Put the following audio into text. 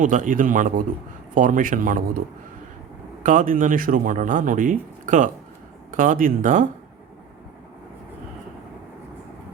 ಇದನ್ನು ಮಾಡ್ಬೋದು, ಫಾರ್ಮೇಷನ್ ಮಾಡ್ಬೋದು. ಕಾದಿಂದನೇ ಶುರು ಮಾಡೋಣ. ನೋಡಿ, ಕಾದಿಂದ.